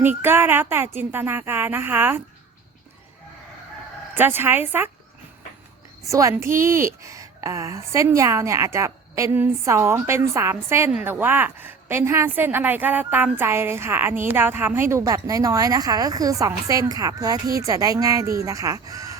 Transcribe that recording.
นี่ก็แล้วแต่จินตนาการนะคะ จะใช้สัก ส่วนที่ เส้นยาวเนี่ยอาจจะเป็น2เป็น3เส้นหรือว่าเป็น5เส้นอะไรก็แล้วตามใจเลยค่ะ อันนี้เราทำให้ดูแบบน้อยๆนะคะ ก็คือ2เส้นค่ะ เพื่อที่จะได้ง่ายดีนะคะ